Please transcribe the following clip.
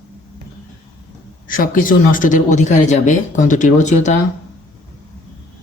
সবকিছু নষ্টদের অধিকারে যাবে গ্রন্থটির রচয়িতা।